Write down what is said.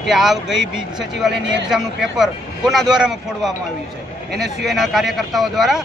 કે આ ગઈ બિન સચિવાલયની એક્ઝામનું પેપર કોના દ્વારા ફોડવામાં આવ્યું છે? એનએસયુઆઈના કાર્યકર્તાઓ દ્વારા.